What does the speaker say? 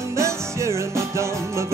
Monsieur et Madame.